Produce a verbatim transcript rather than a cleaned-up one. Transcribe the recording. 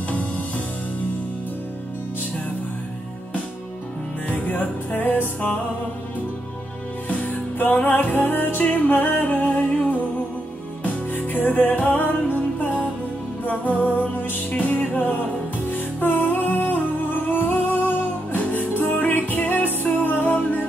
제발 내 곁에서 떠나가지 말아요. 그대 없는 밤은 너무 싫어. 우, 돌이킬 수 없는.